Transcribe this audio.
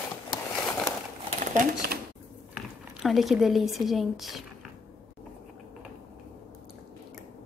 Quente? Olha que delícia, gente.